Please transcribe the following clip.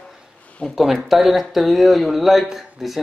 Un comentario en este video y un like diciendo.